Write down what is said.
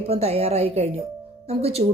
ഇപ്പം തയ്യാറായി കഴിഞ്ഞു. നമുക്ക്.